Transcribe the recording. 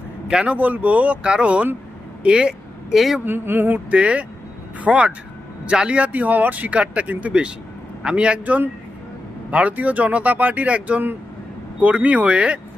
কেন বলবো? কারণ এই মুহূর্তে ফ্রড, জালিয়াতি হওয়ার শিকারটা কিন্তু বেশি। আমি একজন ভারতীয় জনতা পার্টির একজন কর্মী হয়ে